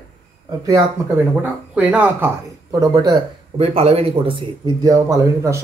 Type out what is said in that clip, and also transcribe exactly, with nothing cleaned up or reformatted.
ක්‍රියාත්මක වෙනකොට හොයන ආකාරය. එතකොට ඔබට ඔබේ පළවෙනි කොටසේ විද්‍යාව පළවෙනි ප්‍රශ්න.